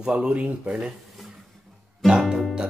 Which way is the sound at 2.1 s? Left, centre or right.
Centre.